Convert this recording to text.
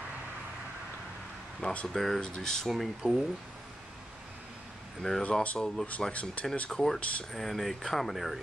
And also there's the swimming pool. And there's also looks like some tennis courts and a common area.